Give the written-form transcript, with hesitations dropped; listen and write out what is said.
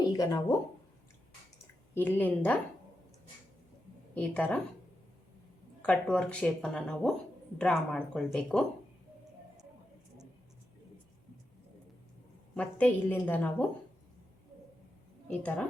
ಈಗ ನಾವು ಇಲ್ಲಿಂದ ಈ ಥರ ಕಟ್ ವರ್ಕ್ ಶೇಪನ್ನು ನಾವು ಡ್ರಾ ಮಾಡಿಕೊಳ್ಬೇಕು. ಮತ್ತು ಇಲ್ಲಿಂದ ನಾವು ಈ ಥರ.